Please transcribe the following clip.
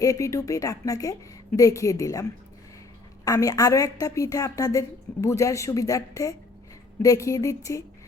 এপিট উপিট আপনাকে দেখিয়ে দিলাম। আমি আরও একটা পিঠা আপনাদের বোঝার সুবিধার্থে দেখিয়ে দিচ্ছি।